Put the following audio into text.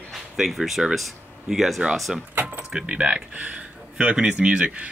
Thank you for your service. You guys are awesome. It's good to be back. I feel like we need some music.